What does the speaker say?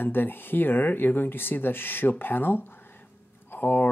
And then here you're going to see that show panel, or